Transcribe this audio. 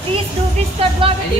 Please do visit our blog.